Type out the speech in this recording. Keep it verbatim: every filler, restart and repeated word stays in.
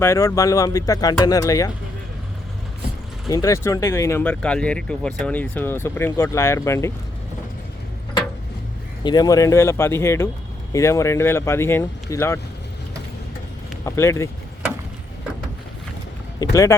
By road బండ్లు పంపిస్తా కంటైనర్లు అయ్యా. ఇంట్రెస్ట్ ఉంటే ఇగో ఈ నెంబర్కి కాల్ చేయరి, two four seven. ఇది సు- supreme court lawyer బండి. ఇదేమో రెండు వేల పదిహేడు, ఇదేమో రెండు వేల పదిహేను. ఇలా ఆ ప్లేట్ది, ఈ ప్లేట్.